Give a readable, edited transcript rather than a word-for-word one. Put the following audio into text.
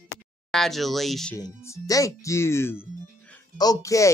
Congratulations. Thank you. Okay.